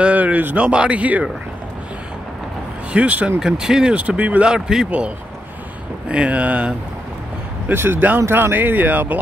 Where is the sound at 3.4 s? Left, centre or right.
Centre.